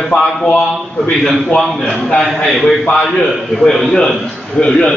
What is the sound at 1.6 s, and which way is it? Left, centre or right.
A man's voice, centre.